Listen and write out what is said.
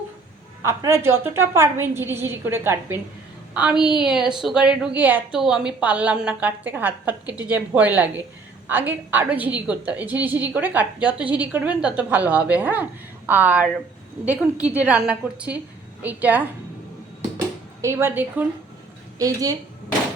আপনারা যতটা পারবেন ঝিরিঝিরি করে কাটবেন। আমি সুগারের রুগী, এত আমি পারলাম না কাটতে, হাত ফাত কেটে যায়, ভয় লাগে। আগে আরও ঝিরি করতে হবে, ঝিরি ঝিরি করে কাট, যত ঝিরি করবেন তত ভালো হবে। হ্যাঁ, আর দেখুন কী দিয়ে রান্না করছি এইটা। এইবার দেখুন এই যে।